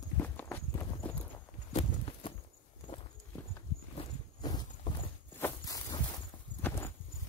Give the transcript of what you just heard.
(no speech)